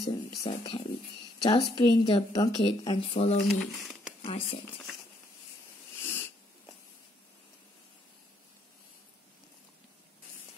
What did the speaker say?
Said Harry. Just bring the bucket and follow me, I said.